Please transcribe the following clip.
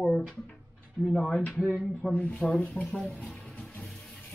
Mine egne penge fra min førtidspension.